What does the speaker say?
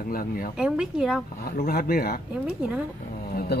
Lần lần gì không? Em không biết gì đâu. À, lúc đó hết biết hả? Em không biết gì nữa hết. Tức.